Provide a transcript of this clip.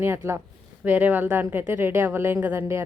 అట్లా వేరే వాళ్ళ దానికైతే రెడీ అవ్వలేం కదండి.